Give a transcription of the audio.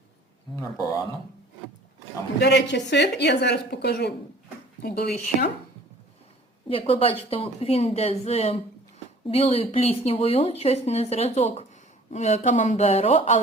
Непогано. До речі, сир я зараз покажу ближче. Як ви бачите, він йде з білою пліснявою, щось не зразок камамберо, але.